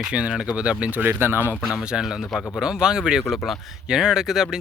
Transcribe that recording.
விஷயம் வந்து நடக்க போகுது அப்படின்னு சொல்லிட்டு தான் நாம இப்போ நம்ம சேனலில் வந்து பார்க்க போகிறோம். வாங்க வீடியோக்குள்ள போகலாம். என்ன நடக்குது அப்படின்னு.